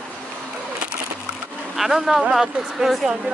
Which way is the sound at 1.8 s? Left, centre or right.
Centre.